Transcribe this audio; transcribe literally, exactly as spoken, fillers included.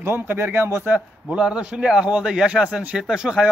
Dom qilib bergan bo'lsa, bularda shunday ahvolda yashasin, shu yerda shu hayot.